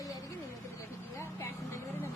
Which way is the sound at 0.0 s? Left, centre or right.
Left.